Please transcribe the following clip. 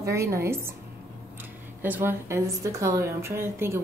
Very nice. This one, and this is the color. I'm trying to think of